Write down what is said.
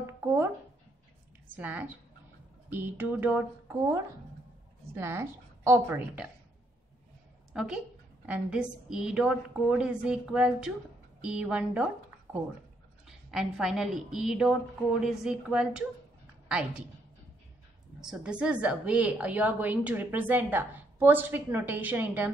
Code slash E2 dot code slash operator. Okay, and this E dot code is equal to E1 dot code, and finally E dot code is equal to ID. So this is a way you are going to represent the postfix notation in terms